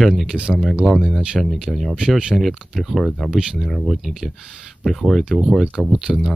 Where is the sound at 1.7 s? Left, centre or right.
Centre.